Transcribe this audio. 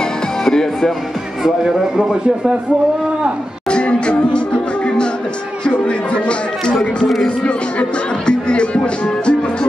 Привет всем, с вами рэп-группа «Честное слово». День, как будто так и надо. Черные дела, море слез, это отбитые почки. Типа.